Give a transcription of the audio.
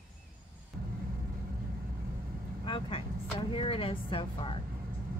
Okay, so here it is so far.